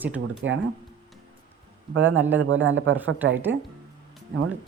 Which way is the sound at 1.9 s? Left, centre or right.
Right.